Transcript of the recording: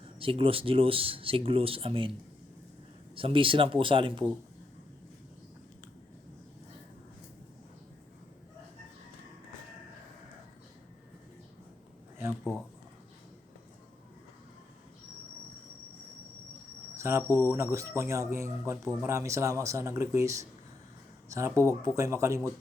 Siglos de los siglos. Amen. Isang beses lang po salin po. Ayan po. Sana po nagustuhan niyo aking kwan po. Maraming salamat sa nag-request. Sana po wag po kayo makalimot.